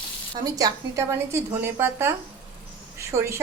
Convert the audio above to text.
আমি চাটনিটা বানিয়েছি ধনে পাতা, সরিষা।